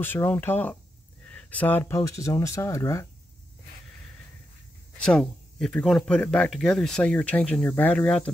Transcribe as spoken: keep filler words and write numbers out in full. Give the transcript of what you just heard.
Are on top. Side post is on the side, right? So if you're gonna put it back together, say you're changing your battery out, the